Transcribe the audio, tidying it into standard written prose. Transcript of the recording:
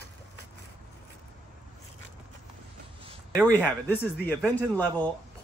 There we have it. This is the Aventon Level